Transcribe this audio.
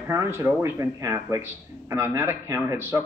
Parents had always been Catholics, and on that account had suffered.